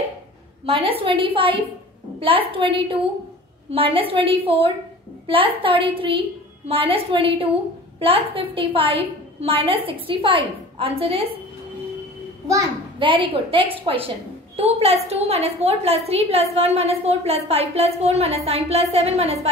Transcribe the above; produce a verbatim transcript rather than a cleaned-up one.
Minus twenty five plus twenty two minus twenty four plus thirty three minus twenty two plus fifty five minus sixty five. Answer is one. Very good. Next question. two plus two minus four plus three plus one minus four plus five plus four minus nine plus seven minus five.